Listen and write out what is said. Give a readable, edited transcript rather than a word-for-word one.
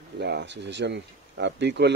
La Asociación Apícola.